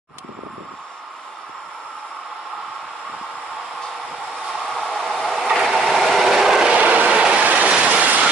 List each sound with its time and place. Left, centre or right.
4.6 s train: centre
6.7 s train: right
7.4 s train: right